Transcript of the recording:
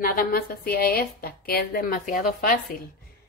Nada más hacía esta, que es demasiado fácil.